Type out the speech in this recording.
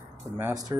The master.